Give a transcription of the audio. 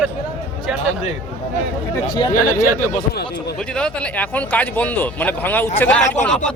বলছি দাদা, তাহলে এখন কাজ বন্ধ, মানে ভাঙা উচ্ছেদের কাজ বন্ধ?